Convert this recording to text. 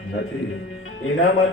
નથી. એના માટે.